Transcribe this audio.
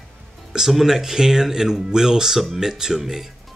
Someone that can and will submit to me.